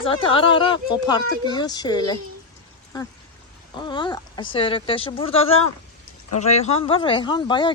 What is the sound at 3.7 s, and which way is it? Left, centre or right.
Speech, centre.